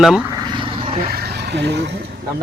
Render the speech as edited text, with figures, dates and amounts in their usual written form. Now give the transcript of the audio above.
নাম?